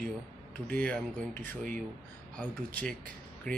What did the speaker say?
Today I'm going to show you how to check.